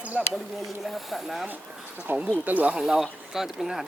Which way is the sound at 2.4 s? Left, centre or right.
Right.